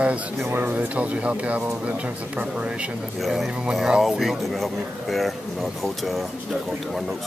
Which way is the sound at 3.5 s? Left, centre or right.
Centre.